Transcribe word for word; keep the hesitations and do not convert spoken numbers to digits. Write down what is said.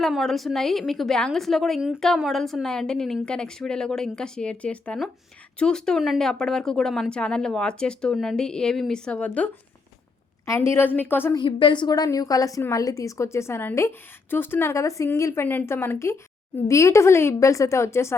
Models ఉన్నాయి. మీకు బ్యాంగిల్స్లో కూడా ఇంకా మోడల్స్ ఉన్నాయండి. నేను ఇంకా నెక్స్ట్ వీడియోలో కూడా ఇంకా షేర్ చేస్తాను, చూస్తూ ఉండండి. అప్పటి వరకు కూడా మన ఛానల్ని వాచ్ చేస్తూ ఉండండి, ఏవి మిస్ అవ్వద్దు. అండ్ ఈరోజు మీకోసం హిప్ బెల్ట్స్ కూడా న్యూ కలెక్షన్ మళ్ళీ తీసుకొచ్చేసానండి. చూస్తున్నారు కదా, సింగిల్ పెండెంట్తో మనకి beautiful hip belts అయితే వచ్చేసాయి.